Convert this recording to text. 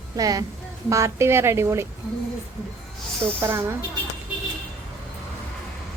അല്ലേ? Party wear അടിപൊളി, സൂപ്പറാണ്.